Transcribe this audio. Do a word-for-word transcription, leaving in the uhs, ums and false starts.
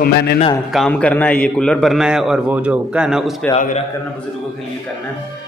तो मैंने ना काम करना है, ये कूलर भरना है और वो जो हुक्का है ना उस पर आग रख करना बुज़ुर्गों के लिए करना है।